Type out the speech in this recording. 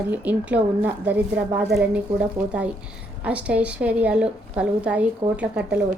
మరియు ఇంట్లో ఉన్న దరిద్ర బాధలన్నీ కూడా పోతాయి. అష్టైశ్వర్యాలు కలుగుతాయి. కోట్ల కట్టలు.